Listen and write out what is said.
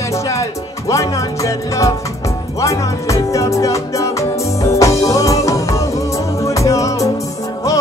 Special 100 love, 100 dub dub dub. Oh no.